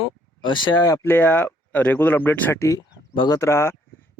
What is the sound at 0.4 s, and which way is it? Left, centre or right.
Speech, left.